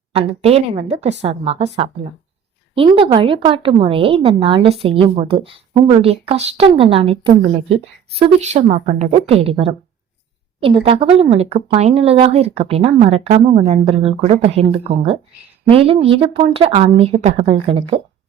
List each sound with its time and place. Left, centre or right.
0.1 s speech: right